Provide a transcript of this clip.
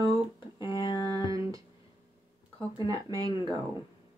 And coconut mango.